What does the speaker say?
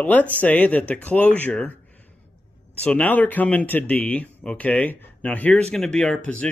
Let's say that the closure, so now they're coming to D, okay? Now here's going to be our position.